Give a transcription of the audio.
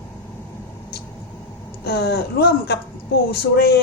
ร่วมกับปู่สุเร